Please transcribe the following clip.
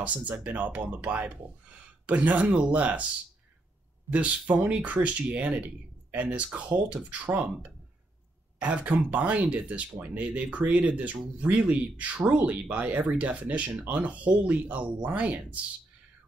Since I've been up on the Bible. But nonetheless, this phony Christianity and this cult of Trump have combined at this point. They've created this really, truly, by every definition, unholy alliance.